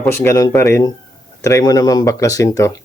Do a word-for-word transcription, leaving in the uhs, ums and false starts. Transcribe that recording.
Tapos ganun pa rin, try mo naman baklasin to.